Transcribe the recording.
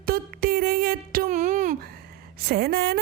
துத்திரையற்றும் சென.